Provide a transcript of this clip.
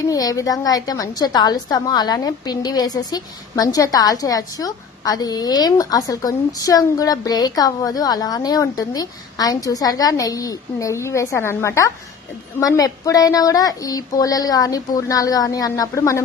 ఏ విధంగా అయితే మంచిగా తాలుస్తామో అలానే పిండి వేసేసి మంచిగా తాల్చేయచ్చు. అది ఏం అసలు కొంచెం కూడా బ్రేక్ అవ్వదు, అలానే ఉంటుంది. ఆయన చూసారుగా నెయ్యి వేసాను అనమాట. మనం ఎప్పుడైనా కూడా ఈ పోలలు కానీ పూర్ణాలు కానీ అన్నప్పుడు మనం